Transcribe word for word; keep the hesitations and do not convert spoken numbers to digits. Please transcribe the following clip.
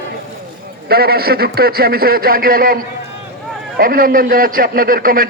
ধারাভাষ্যে যুক্ত হচ্ছি আমি সৈয়দ জাহাঙ্গীর আলম। অভিনন্দন জানাচ্ছি আপনাদের কমেন্ট।